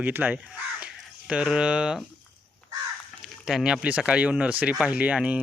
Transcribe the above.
बघितला आहे. तर त्यांनी आपली सकाळी येऊन नर्सरी पाहिली आणि.